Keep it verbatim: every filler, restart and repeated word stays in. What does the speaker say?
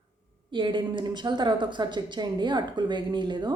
ఏడెనిమిది నిమిషాల తర్వాత ఒకసారి చెక్ చేయండి అటుకులు వేగినాయి లేదో.